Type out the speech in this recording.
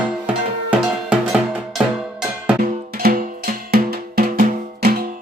(no speech)